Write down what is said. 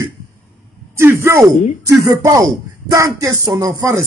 Tu veux ou tu veux pas ou, tant que son enfant.